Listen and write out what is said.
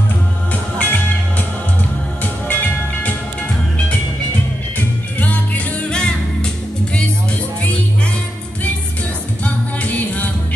Rocking around the Christmas tree at the Christmas party hop.